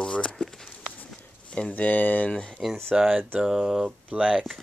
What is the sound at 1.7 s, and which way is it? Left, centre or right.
Speech, left.